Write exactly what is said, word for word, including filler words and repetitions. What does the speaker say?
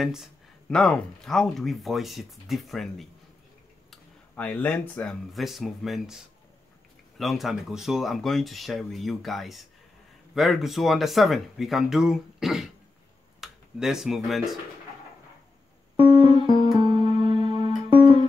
Now, how do we voice it differently? I learned um, this movement long time ago, so I'm going to share with you guys. Very good. So on the seven, we can do this movement.